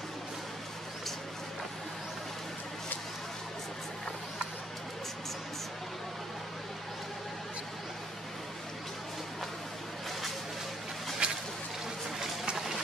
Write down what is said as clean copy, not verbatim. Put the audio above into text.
(no speech)